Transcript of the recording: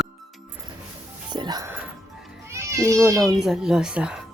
चला, दिवो लावन जाल्लो आसा.